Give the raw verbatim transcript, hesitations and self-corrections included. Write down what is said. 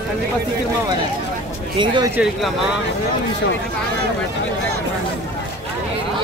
கண்டிப்பாக சீக்கிரமாக வரேன். எங்கே வச்சு எடுக்கலாமா? ஒரு நிமிஷம்.